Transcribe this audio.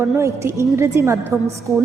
একটি ইংরেজি মাধ্যম স্কুল।